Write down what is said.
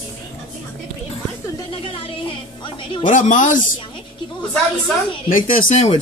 What up, Maz? What's happening, son? Make that sandwich.